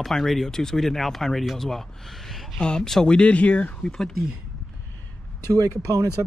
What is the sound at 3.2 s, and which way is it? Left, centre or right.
Speech, left.